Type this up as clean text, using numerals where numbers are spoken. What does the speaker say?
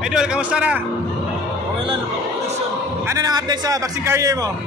Idol, kamusta na? Okay lang, nakaposisyon. Ano nang update sa boxing career mo?